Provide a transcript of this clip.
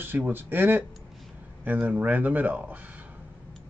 See what's in it, and then random it off.